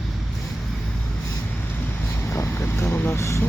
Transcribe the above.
Так, это у нас что?